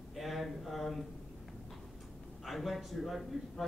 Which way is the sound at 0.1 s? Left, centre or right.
Centre.